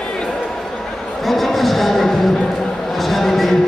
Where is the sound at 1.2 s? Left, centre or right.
Centre.